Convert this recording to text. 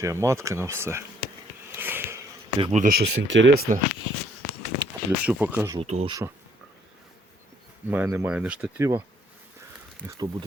Матки на все. Як буде щось інтересне, включу, покажу, того що в мене немає ні штатива, ніхто буде.